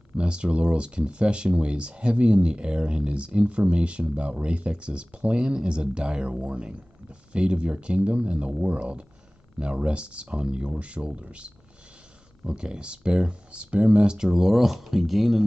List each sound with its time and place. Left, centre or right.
0.2 s speech: right; by 15.4 s centre